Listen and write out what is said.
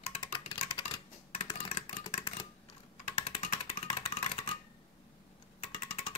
(no speech)